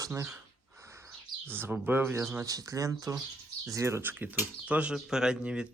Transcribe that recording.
Зробив я, значить, ленту. Зірочки тут теж передні від.